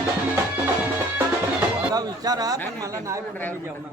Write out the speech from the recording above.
बघा, विचारा, पण मला नाही बोललं जेवणार.